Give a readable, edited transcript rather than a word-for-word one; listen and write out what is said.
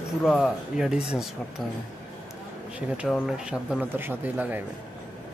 পুরো ইয়াটি চেঞ্জ করতে হবে, সেক্ষেত্রে অনেক সাবধানতার সাথেই লাগাইবেন।